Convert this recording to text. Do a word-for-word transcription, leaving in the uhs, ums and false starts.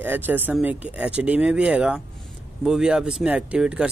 H S M एक H D में भी हैगा, वो भी आप इसमें एक्टिवेट कर।